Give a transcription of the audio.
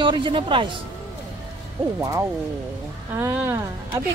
Original price. Oh wow. Ah, habis.